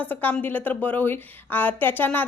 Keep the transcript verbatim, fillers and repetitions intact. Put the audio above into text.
असं काम दिलं तर बरं होईल. आ, त्याच्या ना.